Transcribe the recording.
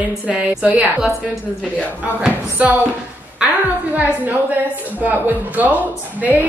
In today. So yeah, let's get into this video. Okay, so I don't know if you guys know this, but with GOAT, they